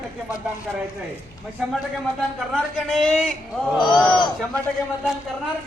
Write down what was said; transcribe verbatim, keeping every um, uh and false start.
टक्के मतदान करायचं आहे. मग शंभर टक्के मतदान करणार की नाही? शंभर टक्के मतदान करणार.